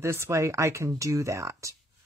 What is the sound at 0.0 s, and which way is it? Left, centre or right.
Speech, right.